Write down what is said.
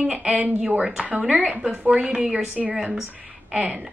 And your toner before you do your serums and